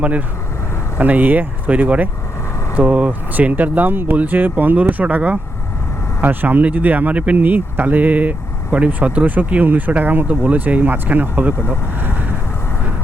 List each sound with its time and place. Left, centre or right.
0.0 s speech: right